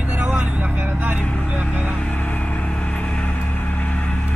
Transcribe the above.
روان یو، خیره داري.